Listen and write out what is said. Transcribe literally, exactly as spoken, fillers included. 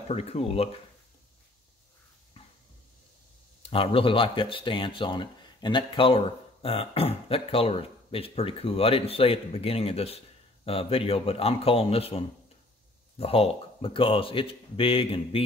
Pretty cool look. I really like that stance on it. And that color, uh, that color is, is pretty cool. I didn't say at the beginning of this uh, video, but I'm calling this one the Hulk because it's big and beefy.